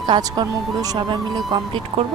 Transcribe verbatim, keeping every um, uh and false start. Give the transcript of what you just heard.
কাজকর্মগুলো সবাই মিলে কমপ্লিট করব।